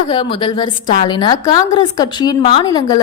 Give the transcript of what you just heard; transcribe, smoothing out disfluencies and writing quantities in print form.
முதல்வர் ஸ்டாலினை காங்கிரஸ் கட்சியின் மாநிலங்களவை.